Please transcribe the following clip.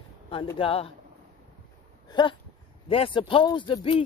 Under God. That's supposed to be